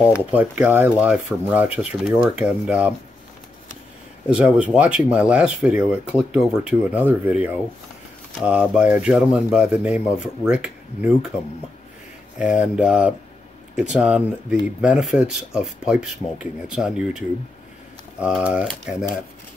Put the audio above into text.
Paul the Pipe Guy, live from Rochester, New York. And as I was watching my last video, it clicked over to another video by a gentleman by the name of Rick Newcomb. And it's on the benefits of pipe smoking. It's on YouTube. And that